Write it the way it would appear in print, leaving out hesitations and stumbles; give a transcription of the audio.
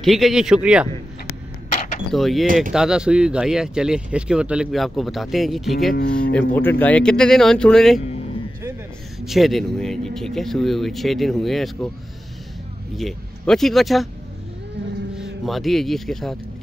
ठीक है जी, शुक्रिया। तो ये एक ताज़ा सुई गाय है, चलिए इसके मतलब भी आपको बताते हैं जी। ठीक है, इम्पोर्टेड गाय है। कितने दिन हुए सुने ने? 6 दिन हुए हैं जी। ठीक है, सुए हुए 6 दिन हुए हैं इसको। ये बच्ची बच्चा मादी है जी इसके साथ।